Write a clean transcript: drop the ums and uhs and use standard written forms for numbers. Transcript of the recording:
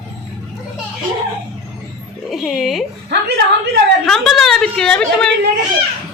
হাম্পি দাও, হাম্পি দাও। হাম্পা দাও র্যাবিটকে, র্যাবিট তোমার লেগেছে।